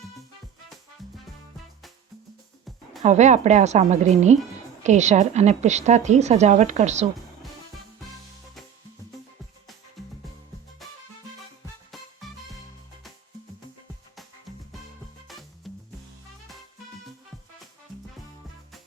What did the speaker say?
હવે આપણે આ સામગ્રીની કેસર અને પિસ્તાથી સજાવટ કરશું.